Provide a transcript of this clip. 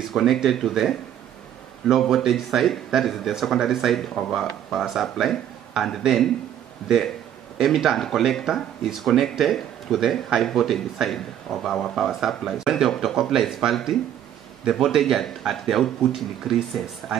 Is connected to the low voltage side, that is the secondary side of our power supply, and then the emitter and collector is connected to the high voltage side of our power supply. When the optocoupler is faulty, the voltage at the output increases, and